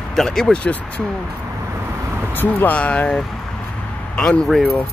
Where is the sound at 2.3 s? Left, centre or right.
Left.